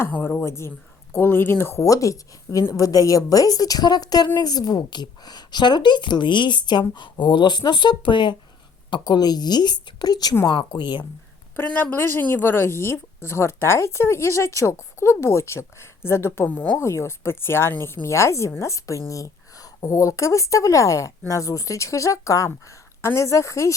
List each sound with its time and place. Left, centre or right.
0.1 s a woman's voice: left
8.9 s a woman's voice: left
10.4 s speech: left
11.5 s speech: left